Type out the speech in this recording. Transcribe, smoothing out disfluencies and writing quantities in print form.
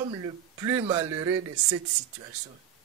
Le plus malheureux de cette situation.